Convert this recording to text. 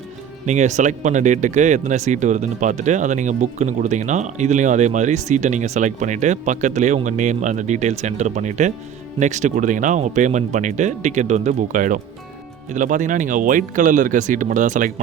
நீங்கள் செலக்ட் பண்ண டேட்டுக்கு எத்தனை சீட்டு வருதுன்னு பார்த்துட்டு அதை நீங்கள் புக்குன்னு கொடுத்தீங்கன்னா இதுலேயும் அதே மாதிரி சீட்டை நீங்கள் செலக்ட் பண்ணிவிட்டு பக்கத்துலேயே உங்கள் நேம் அந்த டீட்டெயில்ஸ் என்டர் பண்ணிவிட்டு நெக்ஸ்ட்டு கொடுத்தீங்கன்னா அவங்க பேமெண்ட் பண்ணிவிட்டு டிக்கெட் வந்து புக் ஆகிடும். இதில் பார்த்தீங்கன்னா நீங்கள் ஒயிட் கலரில் இருக்க சீட்டு மட்டும் தான் செலக்ட்.